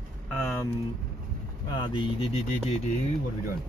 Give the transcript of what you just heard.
What are we doing?